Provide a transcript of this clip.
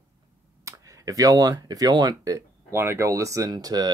If y'all want to go listen to